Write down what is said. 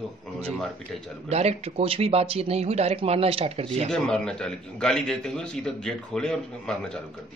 उन्होंने मार पिटाई चालू कर। डायरेक्ट कुछ भी बातचीत नहीं हुई, डायरेक्ट मारना स्टार्ट कर दिया। सीधे मारना चालू किया, गाली देते हुए सीधे गेट खोले और मारना चालू कर दिया।